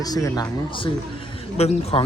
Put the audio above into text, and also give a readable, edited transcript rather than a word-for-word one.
ซื้อหนัง ซื้อเบิ่งของ